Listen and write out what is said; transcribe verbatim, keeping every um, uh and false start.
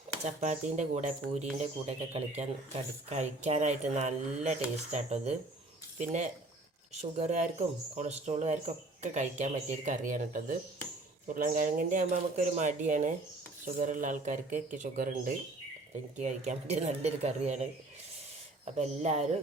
ചപ്പാത്തീൻ്റെ കൂടെ പൂരീൻ്റെ കൂടെയൊക്കെ കളിക്കാൻ കഴിക്കാനായിട്ട് നല്ല ടേസ്റ്റാട്ടോ ഇത്. പിന്നെ ഷുഗറുകാർക്കും കൊളസ്ട്രോളുകാർക്കും ഒക്കെ കഴിക്കാൻ പറ്റിയൊരു കറിയാണ് കേട്ടത്. ഉരുളൻകിഴങ്ങിൻ്റെ ആകുമ്പോൾ നമുക്കൊരു മടിയാണ് ഷുഗറുള്ള ആൾക്കാർക്ക്. എനിക്ക് ഷുഗറുണ്ട്, അപ്പോൾ എനിക്ക് കഴിക്കാൻ പറ്റിയ നല്ലൊരു കറിയാണ്. അപ്പോൾ എല്ലാവരും.